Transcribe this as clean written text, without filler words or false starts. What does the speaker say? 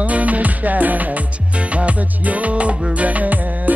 Gonna shout now that you're around.